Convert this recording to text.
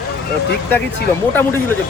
তো ঠিকঠাকই ছিল, মোটামুটি ছিল। যে।